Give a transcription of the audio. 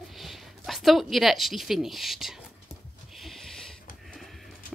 I thought you'd actually finished.